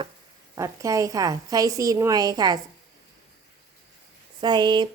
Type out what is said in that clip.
ทอดไข่ค่ะ ไข่สี่หน่วยค่ะ ใส่